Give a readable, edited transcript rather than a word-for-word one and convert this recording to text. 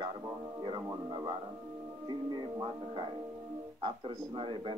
Гарбо и Рамон Наварро в фильме «Мата Хари». Автор сценария Бен.